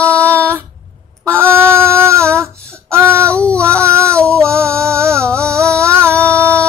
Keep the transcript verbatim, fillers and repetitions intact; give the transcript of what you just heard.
Oh, oh, oh, oh.